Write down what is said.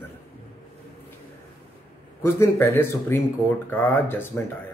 कुछ दिन पहले सुप्रीम कोर्ट का जजमेंट आया।